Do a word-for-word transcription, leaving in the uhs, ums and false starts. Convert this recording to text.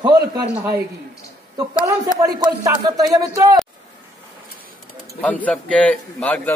खोल कर नहाएगी। तो कलम से बड़ी कोई ताकत नहीं है मित्रों। हम सबके मार्गदर्शक।